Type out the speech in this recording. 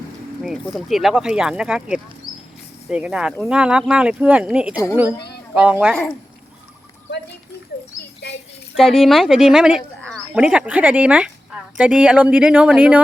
นี่ครูสมจิตแล้วก็ขยันนะคะ เก็บ เศษกระดาษอุ้ยน่ารักมากเลยเพื่อน นี่อีกถุงหนึ่งกองไว้ วันนี้พี่สมจิตใจดี ใจดีไหมใจดีไหมวันนี้ วันนี้เขาใจดีไหมใจดีอารมณ์ดีด้วยเนาะวันนี้เนาะ